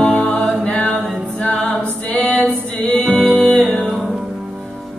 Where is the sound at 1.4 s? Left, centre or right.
Centre.